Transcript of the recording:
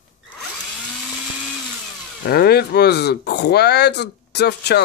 And it was quite a tough challenge.